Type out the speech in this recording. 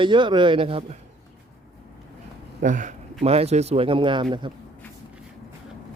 เยอะเลยนะครับ นะไม้สวยๆงามๆนะครับ